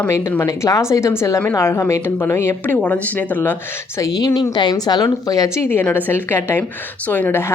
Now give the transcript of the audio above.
Maintain பண்ணேன். Class items எல்லாமே நான் அழகாக மெயின்டைன் பண்ணுவேன். எப்படி உடஞ்சிச்சுனே தெரில. So evening time சலூனுக்கு போயாச்சு. இது என்னோடய self care time. So என்னோடய.